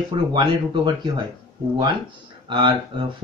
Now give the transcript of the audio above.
4 ওয়ানের root over কি হয়? ওয়ান। আর।